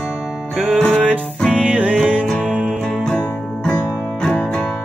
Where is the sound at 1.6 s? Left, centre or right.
Right.